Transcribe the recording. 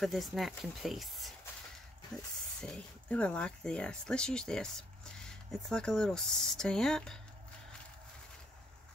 Of this napkin piece. Let's see. Ooh, I like this. Let's use this. It's like a little stamp.